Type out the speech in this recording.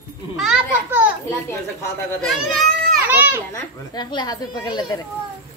हाँ पापा। खिलाते हैं। से खाता का ना रख ले, हाथ में पकड़ ले तेरे।